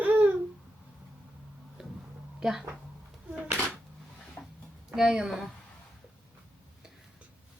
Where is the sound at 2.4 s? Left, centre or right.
Centre.